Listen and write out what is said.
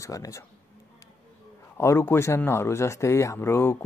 गर्नेछौँ। अरू क्वेसनहरू जस्तै हाम्रो।